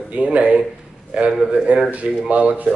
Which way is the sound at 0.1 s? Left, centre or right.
Right.